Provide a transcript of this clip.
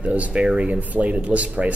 Those very inflated list prices.